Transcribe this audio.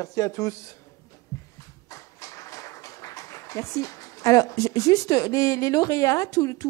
Merci à tous. Merci. Alors, juste les lauréats, tous.